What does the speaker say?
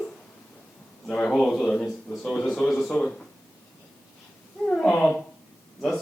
Давай голову туда вниз. Засовывай, засовывай, засовывай. О.